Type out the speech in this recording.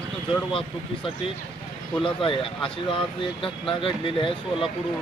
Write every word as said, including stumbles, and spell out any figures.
जड वाहतुकीसाठी खुलाच आहे. अशी आज एक घटना घडलेली आहे सोलापूर.